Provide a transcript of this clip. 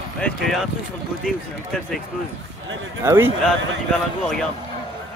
Ouais, est-ce qu'il y a un truc sur le côté où si tu tapes ça explose? Ah oui. Là, à droite du berlingot, regarde.